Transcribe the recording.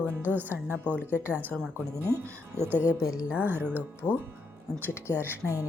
ಒಂದು ಸಣ್ಣ ಬೌಲ್ಗೆ ಟ್ರಾನ್ಸ್ಫರ್ ಮಾಡ್ಕೊಂಡಿದ್ದೀನಿ. ಜೊತೆಗೆ ಬೆಲ್ಲ, ಹರಳುಪ್ಪು, ಒಂದು ಚಿಟಿಕೆ ಅರಿಶಿನ.